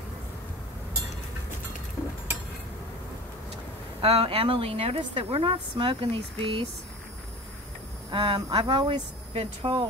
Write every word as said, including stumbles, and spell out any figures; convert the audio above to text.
Oh, Emily, notice that we're not smoking these bees. Um, I've always been told